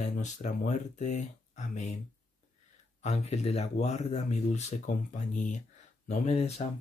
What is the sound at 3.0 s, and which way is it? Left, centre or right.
Speech, left.